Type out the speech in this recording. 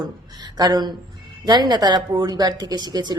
কারণ জানি না তারা পরিবার থেকে শিখেছিল।